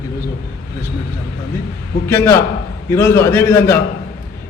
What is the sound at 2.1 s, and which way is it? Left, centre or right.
A man's voice, centre.